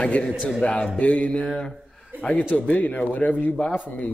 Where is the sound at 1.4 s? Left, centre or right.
Centre.